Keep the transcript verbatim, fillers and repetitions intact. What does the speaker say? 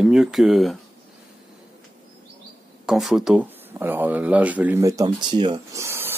Mieux que qu'en photo. Alors là, je vais lui mettre un petit, euh,